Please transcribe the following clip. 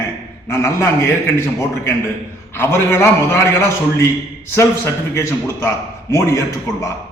நான் நல்லா அங்கே ஏர் கண்டிஷன் போட்டிருக்கேன் அவர்களா முதலாளிகளா சொல்லி செல்ஃப் சர்டிபிகேஷன் கொடுத்தா மோடி ஏற்றுக்கொள்வார்.